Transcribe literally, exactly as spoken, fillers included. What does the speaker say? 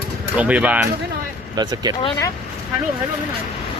โรงพยาบาล ดอยสะเก็ด เอาเลยนะถ่ายรูปถ่ายรูปให้หน่อย